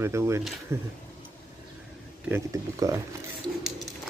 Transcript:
Dah tahu kan. Okay, kita buka.